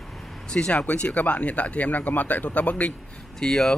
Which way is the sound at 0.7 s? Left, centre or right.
Left.